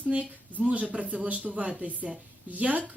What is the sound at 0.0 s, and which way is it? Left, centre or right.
A woman's voice, right.